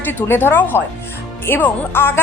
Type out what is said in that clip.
তুলে ধরাও হয় এবং আগামী।